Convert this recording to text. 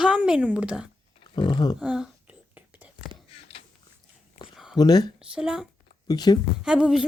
Tam benim burada. Aha. Ha, dur dur bir dakika. Bu ne? Selam. Bu kim? Ha, bu bizim.